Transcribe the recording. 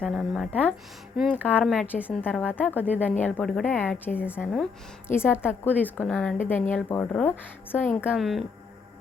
అనమాట. కారం యాడ్ చేసిన తర్వాత కొద్దిగా ధనియాల పొడి కూడా యాడ్ చేసేసాను. ఈసారి తక్కువ తీసుకున్నానండి ధనియాల పౌడరు. సో ఇంకా.